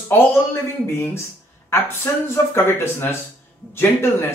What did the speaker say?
All living beings, absence of covetousness, gentleness.